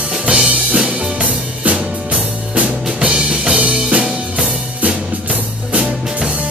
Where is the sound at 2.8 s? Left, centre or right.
Right.